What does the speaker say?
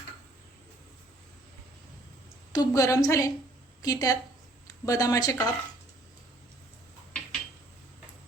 तूप गरम झाले की त्यात बदामाचे काप.